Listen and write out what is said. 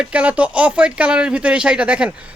Colour, তো off white কালারের ভিতরে এই শাড়িটা দেখেন।